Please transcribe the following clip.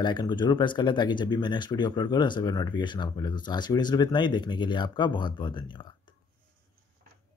Icon को जरूर press कर लें ताकि जब भी मैं next video upload करूँ सबसे पहले नोटिफिकेशन आपको मिले। दोस्तों आज की वीडियो सिर्फ इतना ही, देखने के लिए आपका बहुत बहुत धन्यवाद।